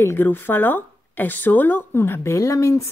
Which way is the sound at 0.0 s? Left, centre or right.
Left.